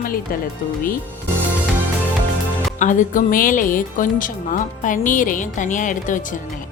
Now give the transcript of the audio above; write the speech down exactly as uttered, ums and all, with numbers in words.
கொத்தமல்லி தழை தூவி அதுக்கு மேலேயே கொஞ்சமாக பன்னீரையும் தனியாக எடுத்து வச்சுருந்தேன்.